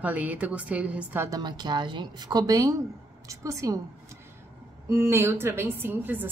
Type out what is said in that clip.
Paleta, gostei do resultado da maquiagem. Ficou bem, tipo assim, neutra, bem simples.